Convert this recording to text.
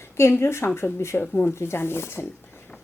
কেন্দ্রীয় সংসদ বিষয়ক মন্ত্রী জানিয়েছেন।